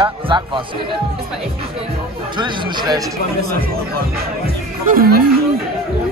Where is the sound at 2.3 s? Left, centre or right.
Centre.